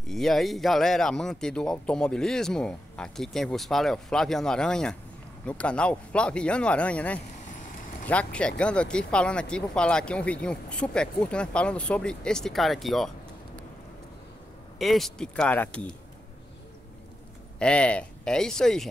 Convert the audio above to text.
E aí, galera amante do automobilismo, aqui quem vos fala é o Flaviano Aranha, no canal Flaviano Aranha, né? Já chegando aqui, falando aqui, vou falar aqui um vidinho super curto, né? Falando sobre este cara aqui, ó. Este cara aqui. É isso aí, gente.